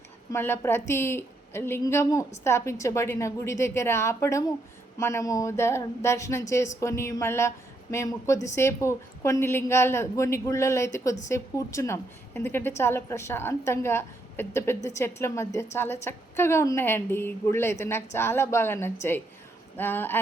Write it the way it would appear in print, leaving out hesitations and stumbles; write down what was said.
మళ్ళీ ప్రతి లింగము స్థాపించబడిన గుడి దగ్గర ఆపడము, మనము దర్శనం చేసుకొని మళ్ళా మేము కొద్దిసేపు కొన్ని లింగాల కొన్ని గుళ్ళల్లో అయితే కొద్దిసేపు కూర్చున్నాం. ఎందుకంటే చాలా ప్రశాంతంగా పెద్ద పెద్ద చెట్ల మధ్య చాలా చక్కగా ఉన్నాయండి ఈ గుళ్ళు అయితే. నాకు చాలా బాగా నచ్చాయి.